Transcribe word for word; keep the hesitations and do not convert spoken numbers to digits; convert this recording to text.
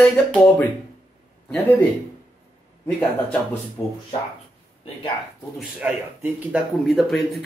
Ainda é pobre. Né, bebê? Vem cá, dá tchau pra esse povo chato. Vem cá, todo aí, ó. Tem que dar comida pra ele ficar.